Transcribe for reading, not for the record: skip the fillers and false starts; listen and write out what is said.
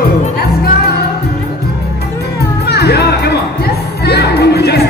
Let's go. Yeah, come on. Just stand Yeah, come on. Just